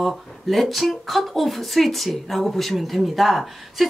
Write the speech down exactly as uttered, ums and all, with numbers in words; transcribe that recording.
Latching cut-off switch라고 보시면 됩니다.